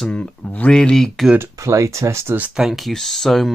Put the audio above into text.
Some really good playtesters. Thank you so